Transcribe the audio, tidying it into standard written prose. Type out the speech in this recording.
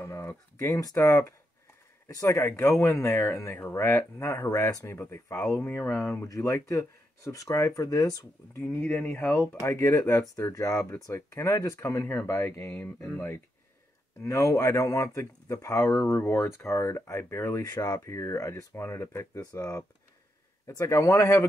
Don't know. GameStop, it's like I go in there and they harass, not harass me, but they follow me around. Would you like to subscribe for this? Do you need any help? I get it. That's their job. But it's like, can I just come in here and buy a game? And like, no, I don't want the Power Rewards card. I barely shop here. I just wanted to pick this up. It's like I want to have a